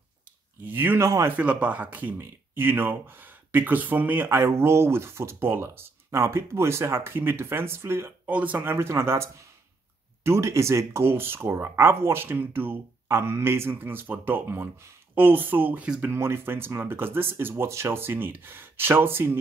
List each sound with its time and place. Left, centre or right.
0.7 s speech: right
1.0 s speech: right
1.3 s speech: centre
8.3 s speech: centre
8.7 s speech: right